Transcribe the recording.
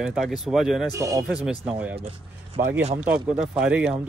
ताकि सुबह जो है ना इसका ऑफिस मिस ना हो यार। बस बाकी हम तो आपको पता है फारिग हैं, हम।